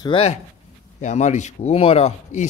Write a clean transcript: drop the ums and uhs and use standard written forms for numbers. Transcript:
Sve, jedan maličku umora i.